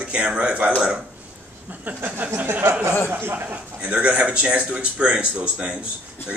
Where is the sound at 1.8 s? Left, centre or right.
Right.